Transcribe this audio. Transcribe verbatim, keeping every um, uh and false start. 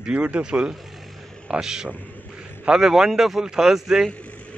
Beautiful ashram. Have a wonderful Thursday.